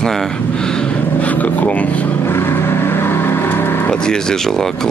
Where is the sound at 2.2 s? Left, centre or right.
Left.